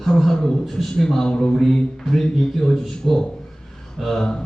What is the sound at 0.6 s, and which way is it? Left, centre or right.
A man's voice, centre.